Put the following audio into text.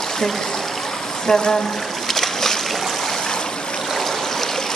6, 7.